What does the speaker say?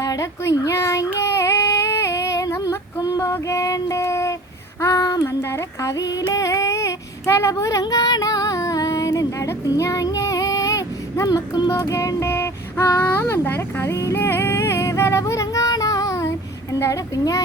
കുഞ്ഞാങ്ങേ നമ്മക്കും പോകേണ്ടേ, ആ മന്ദാര കവിയില് വേലപുരം കാണാൻ. എന്താട കുഞ്ഞാങ്ങേ നമ്മക്കും പോകേണ്ടേ, ആ മന്ദാര കവിയില് വേലപുരം കാണാൻ. എന്താട കുഞ്ഞാ.